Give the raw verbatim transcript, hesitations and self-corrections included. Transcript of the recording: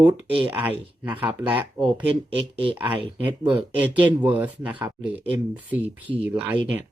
เอ ไอ นะครับ และ OpenxAI Network Agentverse นะครับ หรือ เอ็ม ซี พี Lite เนี่ย